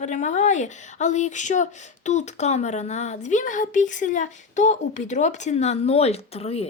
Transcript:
Перемагає, але якщо тут камера на 2 мегапікселя, то у підробці на 0,3.